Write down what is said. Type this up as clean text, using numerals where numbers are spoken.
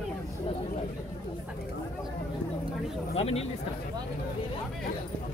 స్వామి నీళ్ళు తీసుకురా.